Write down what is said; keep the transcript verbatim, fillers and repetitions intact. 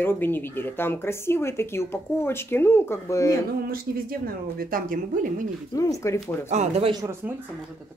Найроби не видели. Там красивые такие упаковочки, ну, как бы... Не, ну мы ж не везде в Найроби. Там, где мы были, мы не видели. Ну, в Карифоре. А, давай еще раз мыльце, может, это.